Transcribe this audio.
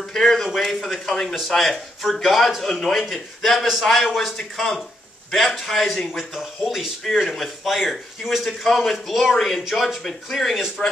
Prepare the way for the coming Messiah, for God's anointed. That Messiah was to come baptizing with the Holy Spirit and with fire. He was to come with glory and judgment, clearing his